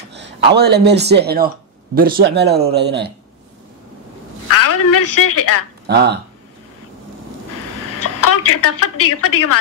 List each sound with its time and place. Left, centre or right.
0.1 s speech: right
4.6 s a woman's voice: left
5.9 s speech: right
8.0 s a woman's voice: left